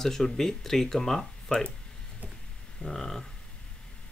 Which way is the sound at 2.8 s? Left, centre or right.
Centre.